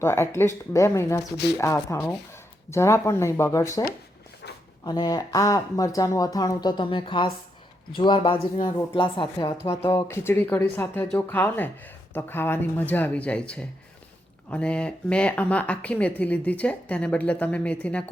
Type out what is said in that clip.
તો એટલીસ્ટ 2 મહિના સુધી આ અથાણું જરા પણ નહીં બગડશે. અને આ મરચાંનું અથાણું તો તમે ખાસ જુવાર બાજરીના રોટલા સાથે અથવા તો ખીચડી કઢી સાથે જો ખાઓ ને તો ખાવાની મજા આવી જાય છે. અને મેં આમાં આખી મેથી લીધી છે, તેને બદલે તમે મેથીના